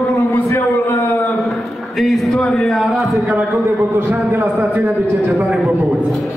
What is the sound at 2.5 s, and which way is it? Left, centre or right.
Speech, centre.